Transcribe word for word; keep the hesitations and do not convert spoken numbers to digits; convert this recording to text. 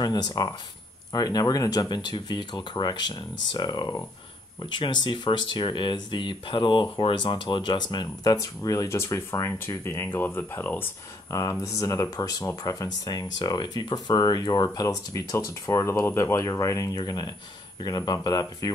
Turn this off. All right, now we're gonna jump into vehicle correction. So what you're gonna see first here is the pedal horizontal adjustment. That's really just referring to the angle of the pedals. Um, this is another personal preference thing. So if you prefer your pedals to be tilted forward a little bit while you're riding, you're gonna you're gonna bump it up. If you